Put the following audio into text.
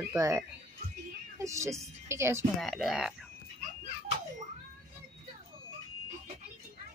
But it's just, you guys want to add that.